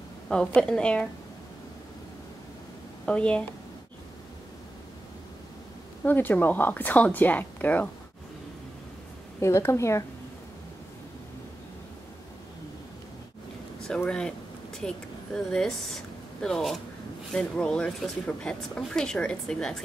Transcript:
Oh, foot in the air. Oh yeah. Look at your mohawk. It's all jacked, girl. Leela, come here. So we're gonna take this little lint roller. It's supposed to be for pets, but I'm pretty sure it's the exact same.